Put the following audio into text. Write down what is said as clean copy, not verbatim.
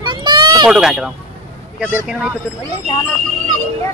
तो फोटो खींच रहा हूँ। ठीक है, देख।